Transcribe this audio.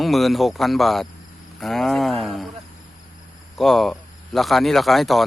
26,000 บาท ก็ราคานี้ราคาให้ต่อ